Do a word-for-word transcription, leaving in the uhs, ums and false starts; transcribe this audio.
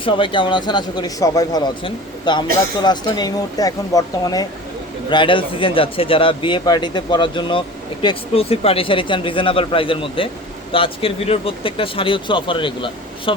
সবাই কেমন আছেন? আশা করি সবাই ভালো আছেন। তো আমরা চলে আসলাম এই মুহূর্তে, এখন বর্তমানে ব্রাইডাল সিজন যাচ্ছে, যারা বিয়ে পার্টিতে পরার জন্য একটু এক্সক্লুসিভ পার্টি শাড়ি চান রিজনেবল প্রাইসের মধ্যে। তো আজকের ভিডিওর প্রত্যেকটা শাড়ি হচ্ছে অফারের, এগুলা সব।